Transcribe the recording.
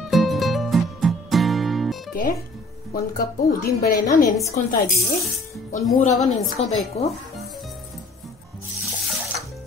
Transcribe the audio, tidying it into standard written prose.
1 ಕಪ್ಪು ಉದ್ದಿನ ಬೇಳೆನ ನೆನೆಸ್ಕೊತಾ ಇದ್ದೀನಿ. ಒಂದು 3 ಅವರ್ ನೆನೆಸ್ಕೋಬೇಕು.